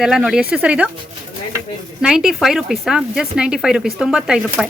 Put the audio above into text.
ಎಲ್ಲ ನೋಡಿ. ಎಷ್ಟು ಸರ್ ಇದು? 95 ರುಪೀಸಾ? ಜಸ್ಟ್ 95 ರುಪೀಸ್, 95 ರೂಪಾಯಿ.